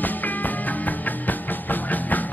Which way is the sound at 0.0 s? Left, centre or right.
Left.